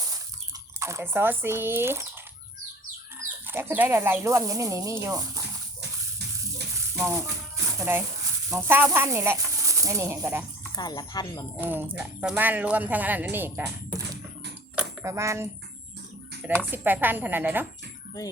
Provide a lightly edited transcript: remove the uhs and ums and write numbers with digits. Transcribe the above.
เอาแต่ซอสสี จักเท่าใดหลายๆ ร่วมอยู่ในนี่มีอยู่ มองเท่าใด มอง 20,000 นี่แหละ ในนี่เห็นก็ได้ ก้านละพันบ่ เออ ละประมาณรวมทั้งอันนั้นอันนี้ก็ประมาณเท่าใด 10 ปลายพันเท่านั้นแหละเนาะ